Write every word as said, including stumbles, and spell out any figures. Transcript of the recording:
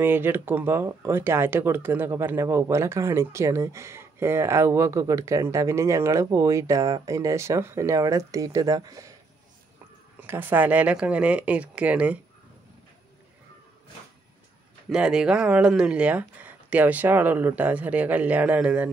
Video എടുക്കുമ്പോൾ ടാറ്റ കൊടുക്കുന്നൊക്കെ പറഞ്ഞപ്പോൾ അതുപോലെ കാണിക്കുകയാണ്, അവൊക്കെ കൊടുക്കണ്ട. പിന്നെ ഞങ്ങൾ പോയിട്ടാ. അതിന്റെ ശേഷം പിന്നെ അവിടെ എത്തിയിട്ട് ഇതാ കസാലയിലൊക്കെ അങ്ങനെ ഇരിക്കുകയാണ്. പിന്നെ അധികം ആളൊന്നുമില്ല, അത്യാവശ്യം ആളുള്ളൂ കേട്ടോ. ചെറിയ കല്യാണമാണ്.